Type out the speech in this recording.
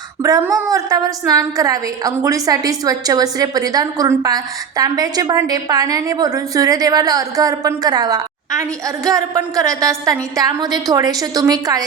ब्रह्ममुहूर्तावर स्नान करावे. अंघोळीसाठी स्वच्छ वस्त्रे परिधान करून तांब्याचे भांडे पाण्याने भरून सूर्यदेवाला अर्घ अर्पण करावा आणि अर्घ अर्पण करत असताना त्यामध्ये थोडेसे तुम्ही काळे.